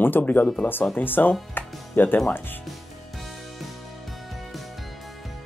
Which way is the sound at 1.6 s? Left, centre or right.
Left.